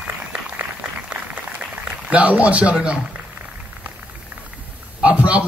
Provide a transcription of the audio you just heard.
Now, I want y'all to know, I probably